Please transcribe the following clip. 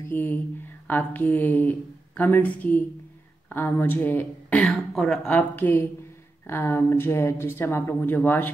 की, आपके कमेंट्स की मुझे और आपके मुझे जिस टाइम आप लोग मुझे वॉच।